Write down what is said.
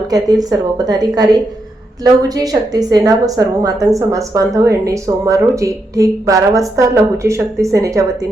तालुक्यातील सर्व पदाधिकारी, लहुजी शक्ती सेना व सर्व मातंग समाज बांधव यांनी सोमवार रोजी ठीक 12 वाजता लहुजी शक्ती सेनेच्या वतीने.